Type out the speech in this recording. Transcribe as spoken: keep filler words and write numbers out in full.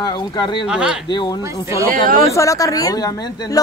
Un carril, de, digo, un, un solo carril. Un solo carril. Obviamente no.